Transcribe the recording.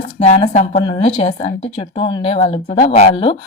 జ్ఞాన సంపన్నుల్ని చేస్తారు. అంటే చుట్టూ ఉండే వాళ్ళు కూడా వాళ్ళు.